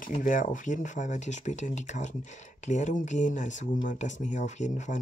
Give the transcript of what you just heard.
Ich werde auf jeden Fall bei dir später in die Kartenklärung gehen, also dass wir hier auf jeden Fall